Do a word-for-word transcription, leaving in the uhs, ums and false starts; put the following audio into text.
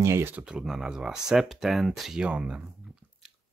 Nie jest to trudna nazwa. Septentrion.